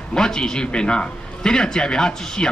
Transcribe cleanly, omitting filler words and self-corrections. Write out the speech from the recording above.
我钱收变哈，这你若食袂下，这世人。